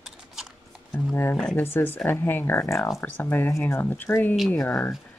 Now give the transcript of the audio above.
And then this is a hanger now for somebody to hang on the tree or